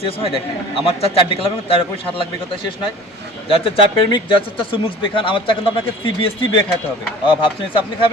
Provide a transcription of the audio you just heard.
শেষ হয় দেখেন আমার চা চারটে ক্লাবে চার রকমের স্বাদ লাগবে, কথা শেষ নয়। যার চা প্রেমিক, যার চা সুমুখ দেখান, আমার চা কিন্তু আপনাকে সিবিএস সিবিএ খাইতে হবে। ভাবছেন আপনি খাবেন।